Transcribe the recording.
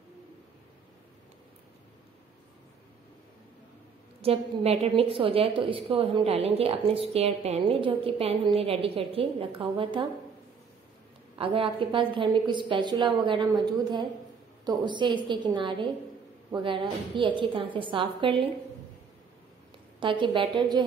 जब batter mix हो जाए तो इसको हम डालेंगे अपने स्क्वायर पैन में, जो कि पैन हमने रेडी करके रखा हुआ था। अगर आपके पास घर में कोई स्पैचुला वगैरह मौजूद है तो उससे इसके किनारे वगैरह भी अच्छी तरह से साफ़ कर लें, ताकि बैटर जो